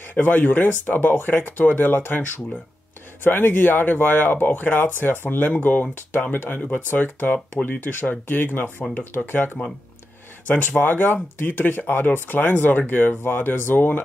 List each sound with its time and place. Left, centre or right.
0.0 s speech: left
3.3 s speech: left